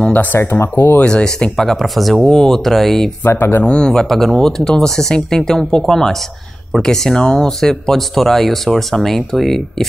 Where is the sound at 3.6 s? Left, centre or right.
Centre.